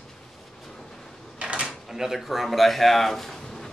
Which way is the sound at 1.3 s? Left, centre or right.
Right.